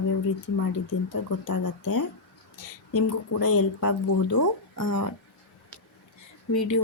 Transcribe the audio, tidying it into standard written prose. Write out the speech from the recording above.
ರೀತಿ ಮಾಡಿದ್ದೆ ಅಂತ ಗೊತ್ತಾಗತ್ತೆ. ನಿಮಗೂ ಕೂಡ ಎಲ್ಪ್ ಆಗಬಹುದು. ವಿಡಿಯೋ.